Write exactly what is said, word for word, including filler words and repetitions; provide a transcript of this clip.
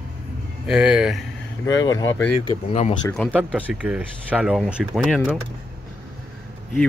Eh, luego nos va a pedir que pongamos el contacto, así que ya lo vamos a ir poniendo. Y